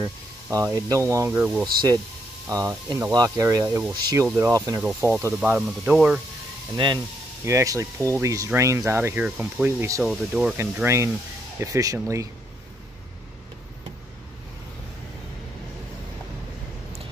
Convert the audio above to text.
It no longer will sit in the lock area. It will shield it off and it'll fall to the bottom of the door. And then you actually pull these drains out of here completely so the door can drain efficiently.